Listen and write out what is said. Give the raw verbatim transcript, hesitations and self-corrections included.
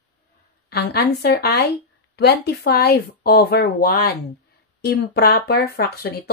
Ang answer ay twenty-five over one. Improper fraction ito.